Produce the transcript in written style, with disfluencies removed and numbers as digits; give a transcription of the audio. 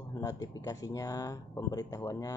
notifikasinya, pemberitahuannya.